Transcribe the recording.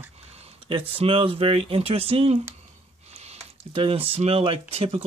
It smells very interesting. It doesn't smell like typical